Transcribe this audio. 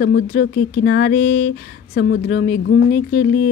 समुद्र के किनारे, समुद्र में घूमने के लिए।